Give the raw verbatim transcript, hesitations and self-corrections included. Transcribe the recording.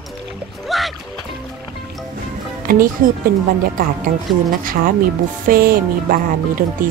อันนี้คือเป็นบรรยากาศกลางคืนนะคะ มีบุฟเฟ่ต์มีบาร์ มีดนตรี